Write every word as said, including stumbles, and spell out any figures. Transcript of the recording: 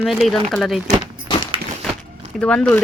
ಆಮೇಲೆ ಇದೊಂದು ಕಲರ್ ಐತಿ. ಇದು ಒಂದು.